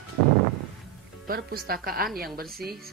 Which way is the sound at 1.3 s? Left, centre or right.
Right.